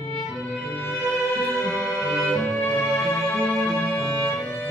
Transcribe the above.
(no speech)